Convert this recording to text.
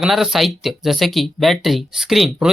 लागणारं साहित्य जसं की बॅटरी, स्क्रीन.